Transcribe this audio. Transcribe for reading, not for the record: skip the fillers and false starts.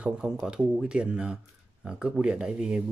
Không có thu cái tiền cước bưu điện đấy, vì.